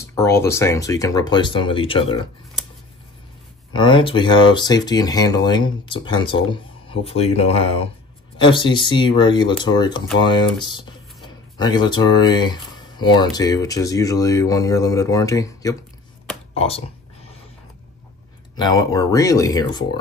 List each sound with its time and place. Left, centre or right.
0.0 s speech: centre
3.7 s speech: centre
18.6 s speech: centre